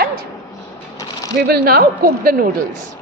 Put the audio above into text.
And we will now cook the noodles.